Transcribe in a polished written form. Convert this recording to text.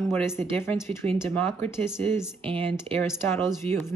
What is the difference between Democritus's and Aristotle's view of